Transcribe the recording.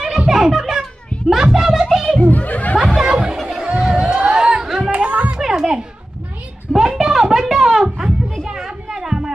মাফ চাও বলছি, মাফ চাও। আমারে মাফ করে দেন। Bond bond. আজকে থেকে আপনারা আমার।